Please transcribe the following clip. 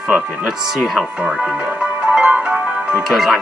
Fuck it, let's see how far I can go. Because I